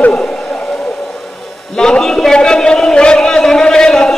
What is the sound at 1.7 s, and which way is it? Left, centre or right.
A man's voice, centre.